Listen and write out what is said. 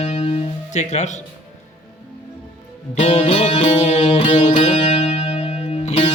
Tekrar. Do do do do do.